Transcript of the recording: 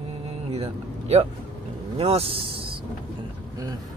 Gitu. Yuk, nyos.